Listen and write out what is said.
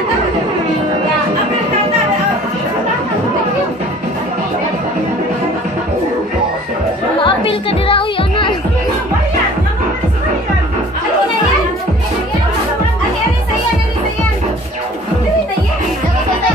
Maapil ka dira, uy, ana.